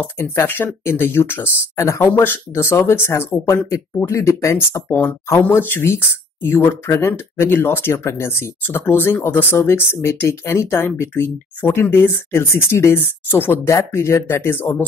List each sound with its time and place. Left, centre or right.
0.2 s speech: left